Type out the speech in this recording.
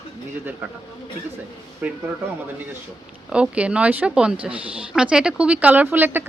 নিজেদের কাটা, ঠিক আছে? প্রিন্ট করাটাও আমাদের নিজস্ব। ওকে, 950। আচ্ছা, এটা খুবই কালারফুল একটা।